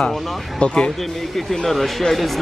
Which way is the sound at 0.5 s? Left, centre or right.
Left.